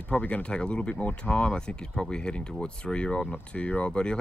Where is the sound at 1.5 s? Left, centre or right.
Centre.